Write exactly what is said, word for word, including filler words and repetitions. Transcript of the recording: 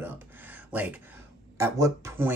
Up. Like, at what point